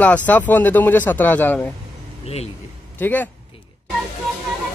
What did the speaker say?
सब फोन दे दो मुझे 17,000 में। ले लीजिए। ठीक है।